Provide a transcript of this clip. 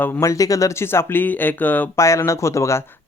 Multi कलरचीच आपली एक पायाला नख होतं बघा.